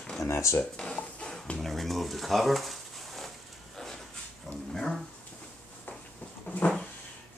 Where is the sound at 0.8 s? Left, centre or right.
Centre.